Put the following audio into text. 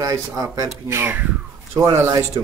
Reise à Perpignan. So eine Leistung.